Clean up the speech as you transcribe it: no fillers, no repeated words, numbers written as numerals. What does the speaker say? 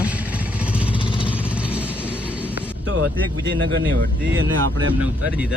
તો હતી એક વિજયનગરની વર્દી અને આપણે એમને ઉતારી દીધા.